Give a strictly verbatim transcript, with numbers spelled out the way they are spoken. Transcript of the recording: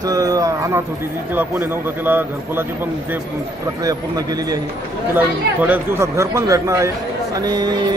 अनाथ होती ती, तिला कोणी नव्हतं, तिला घरकुलाची पण ते प्रक्रिया पूर्ण केलेली आहे. तिला थोड्याच दिवसात घर पण भेटणार आहे आणि.